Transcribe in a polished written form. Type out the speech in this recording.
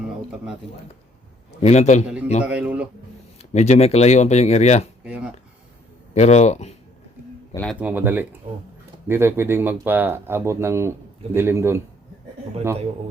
Mga utak natin. Yun lang, tol. No? Dalhin kita kay Lolo. Medyo may kalayuan pa yung area. Kaya nga. Pero kailangan ito mamadali. Oh. Hindi tayo pwedeng magpaabot ng dilim doon. No. Babalik tayo.